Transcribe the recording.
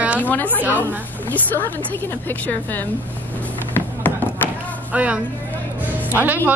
Do you want to see? You still haven't taken a picture of him. Oh yeah. I take